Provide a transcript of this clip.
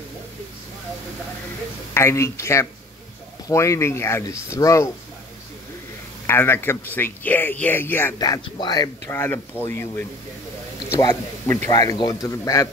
And he kept pointing at his throat. And I kept saying, yeah, yeah, yeah, that's why I'm trying to pull you in. That's why we're trying to go into the bathroom.